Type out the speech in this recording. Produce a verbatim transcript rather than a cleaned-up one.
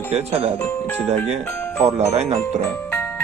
Chaladi. Ichidagi qorlar aylanib turadi.